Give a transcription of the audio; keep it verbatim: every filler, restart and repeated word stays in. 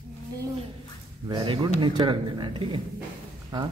Blue. Very good, नीचे रख देना है, ठीक है। हाँ।